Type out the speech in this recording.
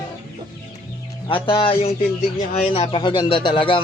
At yung tindig niya ay napakaganda talaga.